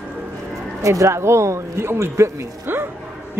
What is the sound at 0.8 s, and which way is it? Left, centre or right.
Speech, right.